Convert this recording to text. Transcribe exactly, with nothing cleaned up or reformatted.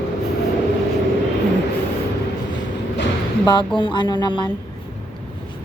Bagong ano naman.